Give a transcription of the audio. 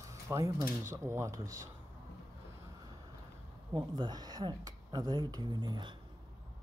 Fireman's ladders. What the heck are they doing here?